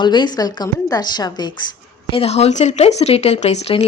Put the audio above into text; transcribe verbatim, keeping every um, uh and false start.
Always welcome in Dharsha Bakes. இது wholesale price, retail price ரெண்டு.